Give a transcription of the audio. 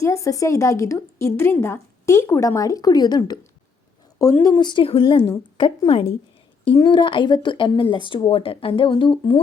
ಸಸ್ಯ ಇದಾಗಿದ್ದು ಇದರಿಂದ ಟೀ ಕೂಡ ಮಾಡಿ ಕುಡಿಯೋದುಂಟು. ಒಂದು ಮುಷ್ಟಿ ಹುಲ್ಲನ್ನು ಕಟ್ ಮಾಡಿ 250 ml ಅಷ್ಟು ವಾಟರ್, ಅಂದರೆ ಒಂದು.